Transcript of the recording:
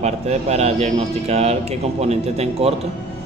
Parte para diagnosticar qué componente está en corto.